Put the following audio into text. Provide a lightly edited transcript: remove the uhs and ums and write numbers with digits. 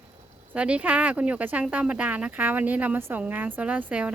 สวัสดีค่ะ คุณอยู่กับช่างต้อมบดานะคะ วันนี้เรามาส่งงานโซลาร์เซลล์